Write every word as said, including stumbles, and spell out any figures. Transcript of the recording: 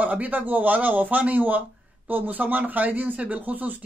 और अभी तक वो वादा वफा नहीं हुआ। तो मुसलमान कायदीन से बिलखुसूस।